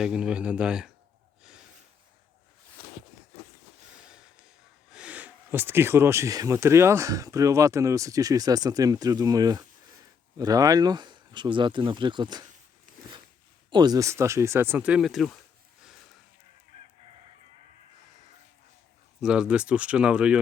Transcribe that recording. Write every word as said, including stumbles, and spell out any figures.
Як він виглядає. Ось такий хороший матеріал. Прививати на висоті шістдесят сантиметрів, думаю, реально. Якщо взяти, наприклад, ось висота шістдесят сантиметрів. Зараз десь товщина в районі.